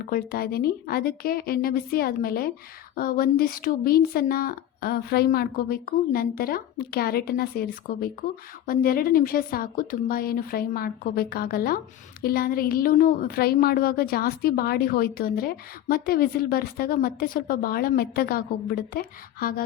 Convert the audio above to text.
ಮಾಡ್ಕೊಳ್ತಾ ಇದ್ದೀನಿ. ಅದಕ್ಕೆ ಎಣ್ಣೆ ಬಿಸಿ ಆದಮೇಲೆ ಒಂದಿಷ್ಟು ಬೀನ್ಸನ್ನು ಫ್ರೈ ಮಾಡ್ಕೋಬೇಕು. ನಂತರ ಕ್ಯಾರೆಟನ್ನು ಸೇರಿಸ್ಕೋಬೇಕು. ಒಂದೆರಡು ನಿಮಿಷ ಸಾಕು, ತುಂಬ ಏನು ಫ್ರೈ ಮಾಡ್ಕೋಬೇಕಾಗಲ್ಲ. ಇಲ್ಲಾಂದರೆ ಇಲ್ಲೂ ಫ್ರೈ ಮಾಡುವಾಗ ಜಾಸ್ತಿ ಬಾಡಿ ಹೋಯಿತು ಅಂದರೆ ಮತ್ತೆ ವಿಸಿಲ್ ಬರೆಸಿದಾಗ ಮತ್ತೆ ಸ್ವಲ್ಪ ಭಾಳ ಮೆತ್ತಗಾಗಿ ಹೋಗಿಬಿಡುತ್ತೆ. ಹಾಗಾಗಿ.